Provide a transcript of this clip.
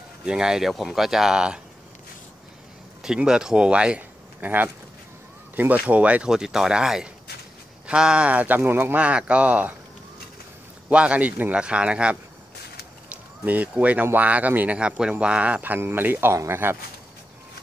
ยังไงเดี๋ยวผมก็จะ ทิ้งเบอร์โทรไว้นะครับ ทิ้งเบอร์โทรไว้โทรติดต่อได้ ถ้าจำนวนมากๆก็ ว่ากันอีกหนึ่งราคานะครับ มีกล้วยน้ำว้าก็มีนะครับกล้วยน้ำว้าพันธุ์มะลิอ่องนะครับ